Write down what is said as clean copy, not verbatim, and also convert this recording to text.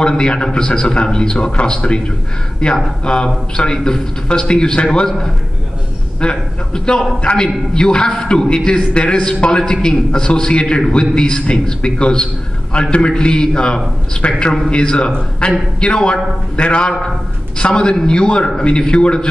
In the Atom processor family, so across the range of, yeah, sorry, the first thing you said was? No, I mean, you have to, there is politicking associated with these things, because ultimately spectrum is a, and you know what, there are some of the newer, I mean, if you were to